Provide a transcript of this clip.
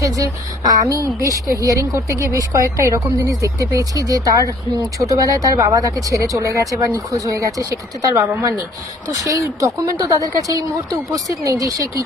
যে আমি বেশ হিয়ারিং করতে গিয়ে বেশ কয়েকটা এরকম জিনিস দেখতে পেয়েছি যে তার ছোটবেলায় তার বাবা তাকে ছেড়ে চলে গেছে বা নিখোঁজ হয়ে গেছে, সেক্ষেত্রে তার বাবা মা নেই। তো সেই ডকুমেন্টও তাদের কাছে এই মুহূর্তে উপস্থিত নেই যে সে কি।